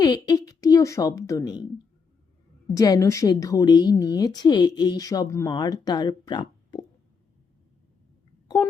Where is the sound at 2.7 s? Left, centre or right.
Centre.